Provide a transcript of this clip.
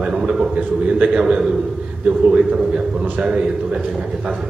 De nombre porque es suficiente que hable de un futbolista para que después no se haga y entonces tenga que estar.